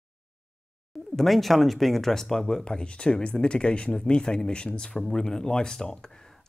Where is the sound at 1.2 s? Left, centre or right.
Centre.